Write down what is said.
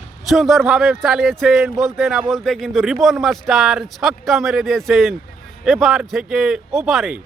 সুন্দরভাবে চালিয়েছেন, বলতে না বলতে কিন্তু রিপন মাস্টার ছক্কা মেরে দিয়েছেন এপার থেকে ওপারে।